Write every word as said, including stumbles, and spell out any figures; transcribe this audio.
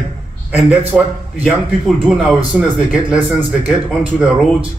And that's what young people do now. As soon as they get lessons, they get onto the road.